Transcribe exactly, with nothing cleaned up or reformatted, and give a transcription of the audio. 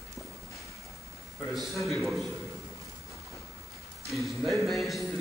Preselilo se iz ne mainstream.